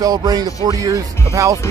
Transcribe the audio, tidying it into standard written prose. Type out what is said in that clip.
Celebrating the 40 years of house.